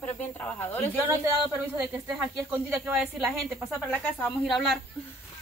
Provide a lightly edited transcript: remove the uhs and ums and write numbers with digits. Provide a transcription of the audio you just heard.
Pero es bien trabajador. Y yo no te he dado permiso de que estés aquí escondida. ¿Qué va a decir la gente? Pasa para la casa, vamos a ir a hablar.